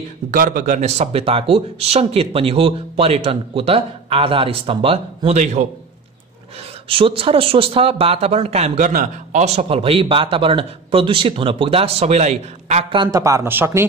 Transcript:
गर्व गर्ने सभ्यताको संकेत पनि हो। पर्यटनको त आधार स्तम्भ हुँदै हो। स्वच्छ र स्वस्थ वातावरण कायम गर्न असफल भई वातावरण प्रदूषित हुन पुग्दा सबैलाई आक्रान्त पार्न सक्ने।